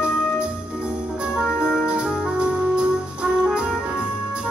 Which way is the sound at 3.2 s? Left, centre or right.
Centre.